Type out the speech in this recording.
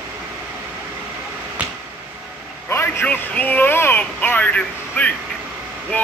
I just love hide and seek.